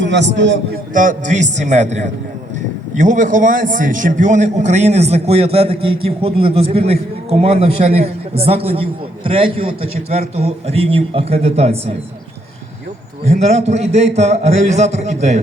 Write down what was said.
На 100 та 200 метрів. Його вихованці – чемпіони України з легкої атлетики, які входили до збірних команд навчальних закладів 3 та 4 рівнів акредитації. Генератор ідей та реалізатор ідей.